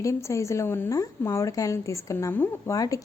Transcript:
Medium సైజులో ఉన్న మామిడికాయలను తీసుకున్నాము. వాటికి.